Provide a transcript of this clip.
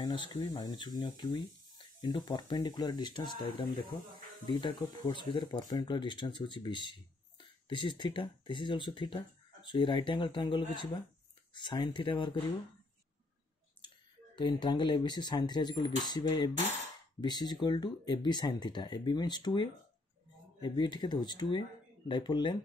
Minus QE, magnitude ନିଅ QE into perpendicular distance. Diagram ଦେଖ, ଦୁଇଟାକ force ଭିତରେ perpendicular distance ହେଉଛି BC. This is theta, this is also theta. So A right angle ଟ୍ରାଙ୍ଗଲକୁ ଯିବା, sine theta ବାହାର କରିବ। ତ in triangle ABC, sin theta is equal to BC by AB. BC is equal to AB sin theta. AB means 2A. AB ଏଠି କେତେ ହେଉଛି? 2A, dipole length.